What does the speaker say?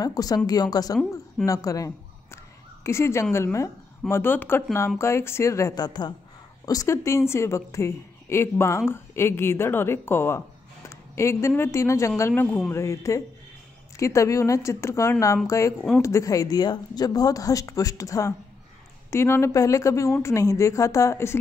कुसंगियों का संग न करें। किसी जंगल में मदोत्कट नाम का एक शेर रहता था। उसके तीन सेवक थे, एक बांग, एक गीदड़ और एक कौवा। एक दिन वे तीनों जंगल में घूम रहे थे कि तभी उन्हें चित्रकर्ण नाम का एक ऊंट दिखाई दिया, जो बहुत हष्ट-पुष्ट था। तीनों ने पहले कभी ऊंट नहीं देखा था, इसलिए।